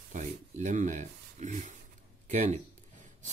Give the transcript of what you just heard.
طيب لما كانت.